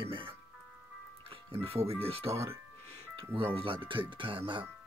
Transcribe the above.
Amen. And before we get started, we always like to take the time out.